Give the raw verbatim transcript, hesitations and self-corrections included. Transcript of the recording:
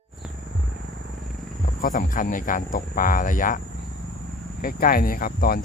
ข้อสำคัญในการตกปลาระยะ ใกล้ๆนี้ครับตอน